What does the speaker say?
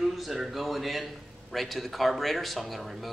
Screws that are going in right to the carburetor, so I'm going to remove.